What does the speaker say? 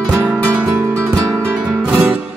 (no speech)